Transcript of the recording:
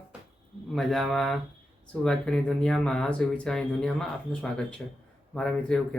મજામાં? સુવાક્યની દુનિયામાં, સુવિચારની દુનિયામાં આપનું સ્વાગત છે. મારા મિત્ર એવું.